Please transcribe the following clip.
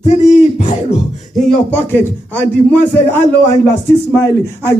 Three biro in your pocket, and the man said hello, and you are still smiling, and.